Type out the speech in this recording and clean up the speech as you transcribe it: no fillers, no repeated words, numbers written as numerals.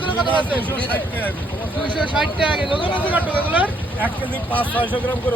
কত আছে? 260 টাকা কেজি। ওজন আছে কত এগুলোর? 1 কেজি 500-600 গ্রাম করে।